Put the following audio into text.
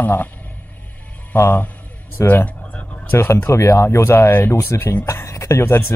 啊，是不是？这个很特别啊，又在录视频，又在直。